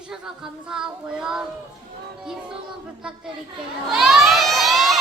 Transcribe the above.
주셔서 감사하고요. 입소문 부탁드릴게요.